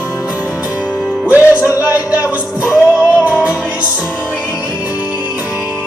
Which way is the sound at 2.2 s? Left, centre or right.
Left.